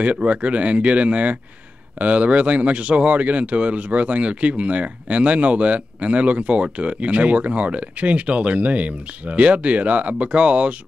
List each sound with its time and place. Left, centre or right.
0.0 s speech: right